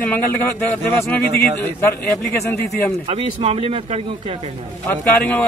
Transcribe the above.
मंगल दिवस में भी एप्लीकेशन दी थी हमने। अभी इस मामले में अधिकारियों को क्या कहना है? अधिकारियों।